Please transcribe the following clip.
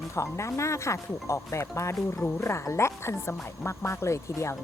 ของด้านหน้าค่ะ ถูกออกแบบมาดูหรูหราและทันสมัยมาก ๆ เลยทีเดียว